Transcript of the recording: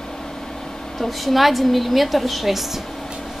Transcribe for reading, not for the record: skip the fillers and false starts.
Толщина 1 миллиметр и 6.